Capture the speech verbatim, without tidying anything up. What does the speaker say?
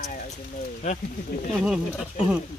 ឲ្យគេមើល។